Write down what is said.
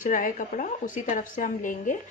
रहा है कपड़ा उसी तरफ से हम लेंगे।